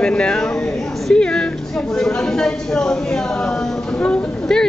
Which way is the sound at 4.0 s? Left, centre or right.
Centre.